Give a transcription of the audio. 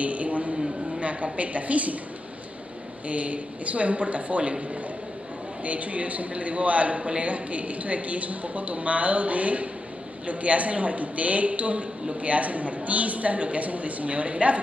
En una carpeta física. Eso es un portafolio en general. De hecho, yo siempre le digo a los colegas que esto de aquí es un poco tomado de lo que hacen los arquitectos, lo que hacen los artistas, lo que hacen los diseñadores gráficos.